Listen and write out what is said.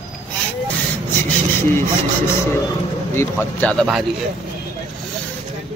ये बहुत ज़्यादा भारी है।